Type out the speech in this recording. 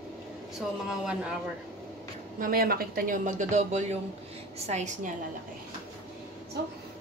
So, mga 1 hour. Mamaya makita nyo, magdo-double yung size niya, lalaki. So,